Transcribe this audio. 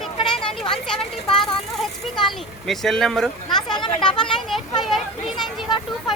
ఇక్కడేనండి, 170/1 HP colony. మీ cell number? నా cell number 9985839025.